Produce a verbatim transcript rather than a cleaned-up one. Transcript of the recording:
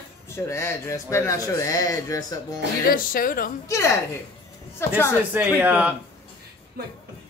Show the address. Better not show the address up on You just showed them. Get out of here. Stop trying to This is a uh, creep on me.